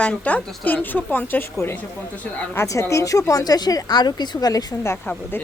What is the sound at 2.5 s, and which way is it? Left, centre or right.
Speech, left.